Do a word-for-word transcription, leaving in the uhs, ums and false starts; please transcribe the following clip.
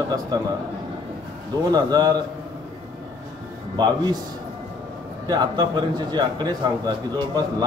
असताना दोन हजार बावीस ते आतापर्यंतचे जे आकडे सांगतात की जवळपास.